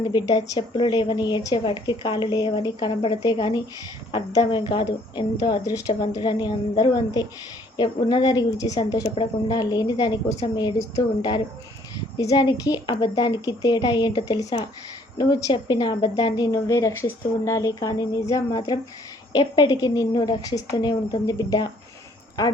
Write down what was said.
బిడ్డ. చెప్పులు లేవని ఏడ్చేవాడికి కాళ్ళు లేవని కనబడితే కానీ అర్థమే కాదు. ఎంతో అదృష్టవంతుడని అందరూ అంతే. ఉన్నదాని గురించి సంతోషపడకుండా లేని దానికోసం ఏడుస్తూ ఉంటారు. నిజానికి అబద్ధానికి తేడా ఏంటో తెలుసా? నువ్వు చెప్పిన అబద్ధాన్ని నువ్వే రక్షిస్తూ ఉండాలి. కానీ నిజం మాత్రం ఎప్పటికీ నిన్ను రక్షిస్తూనే ఉంటుంది బిడ్డ.